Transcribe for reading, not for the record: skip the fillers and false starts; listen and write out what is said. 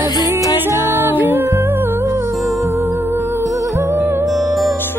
I know.